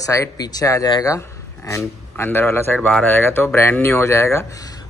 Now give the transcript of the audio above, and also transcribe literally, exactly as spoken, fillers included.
Side पीछे आ जाएगा and अंदर वाला साइड बाहर आएगा, तो ब्रांड न्यू हो जाएगा।